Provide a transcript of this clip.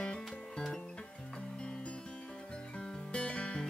(no speech)